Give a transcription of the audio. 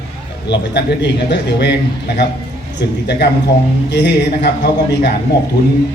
เราไปจัดด้วยเองกันเถอะเดี๋ยวเองนะครับซึ่งกิจกรรมของเจเฮนะครับเขาก็มีการมอบทุน